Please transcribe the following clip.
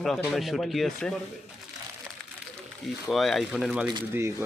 রকমের শুটকি আছে। কি কয় আইফোনের মালিক যদি।